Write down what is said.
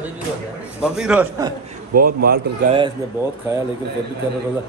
अभी रोजा। बहुत माल टरकाया इसने, बहुत खाया, लेकिन फिर भी कर रहा रोजा।